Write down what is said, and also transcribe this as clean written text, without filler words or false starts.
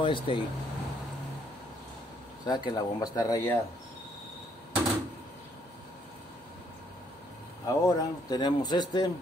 Este ahí. O sea que la bomba está rayada. Ahora tenemos este.